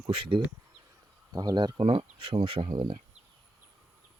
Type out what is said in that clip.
কুশি দিবে, তাহলে আর কোনো সমস্যা হবে না।